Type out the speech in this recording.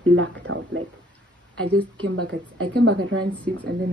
Blacked out. Like I came back at around 6 and then.